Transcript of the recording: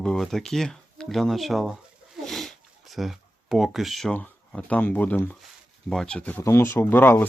Такі для начала. Це поки що, а там будемо бачити. Тому що вбирали.